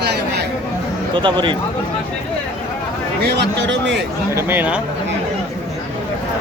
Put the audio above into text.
তোতাপুরি। মেয়ে বাচ্চা, ওটা মেয়ে। এটা মেয়ে না?